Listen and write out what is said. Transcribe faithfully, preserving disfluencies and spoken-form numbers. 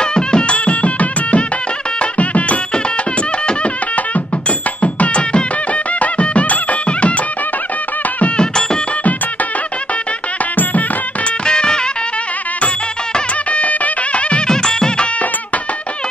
(no speech)